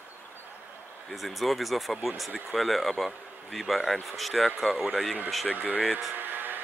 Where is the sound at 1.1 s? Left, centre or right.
Centre.